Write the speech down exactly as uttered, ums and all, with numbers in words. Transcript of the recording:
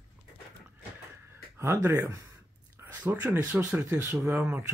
Andrija, slučajni susreti su veoma